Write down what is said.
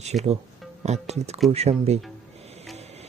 ছিল আদৃত গোস্বামী।